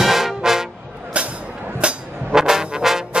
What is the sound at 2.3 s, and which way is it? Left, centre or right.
Trombone, centre.